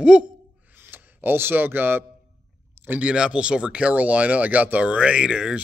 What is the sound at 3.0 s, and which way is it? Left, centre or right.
Speech, right.